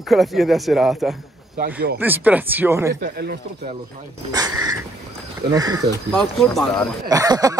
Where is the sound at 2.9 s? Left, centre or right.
Right.